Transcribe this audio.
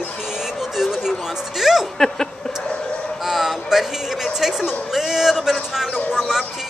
He will do what he wants to do. But it takes him a little bit of time to warm up to